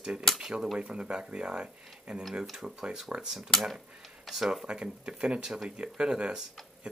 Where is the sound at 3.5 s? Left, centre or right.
Centre.